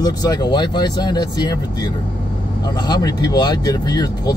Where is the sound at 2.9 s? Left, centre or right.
Centre.